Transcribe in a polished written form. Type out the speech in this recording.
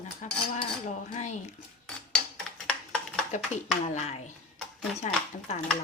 นะคะ เพราะว่ารอให้ กะปิมันละลาย ไม่ใช่น้ำตาลละลาย